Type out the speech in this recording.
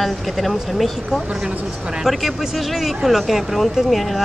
Que tenemos en México. Porque no somos coreanos. Porque pues es ridículo que me preguntes mi edad.